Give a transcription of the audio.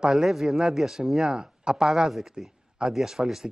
Παλεύει ενάντια σε μια απαράδεκτη αντιασφαλιστική.